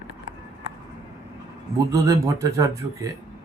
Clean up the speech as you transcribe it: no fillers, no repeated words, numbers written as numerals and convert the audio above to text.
Buddhadeb ভট্টাচার্যকে।